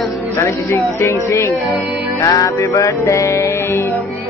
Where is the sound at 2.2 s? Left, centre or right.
Left.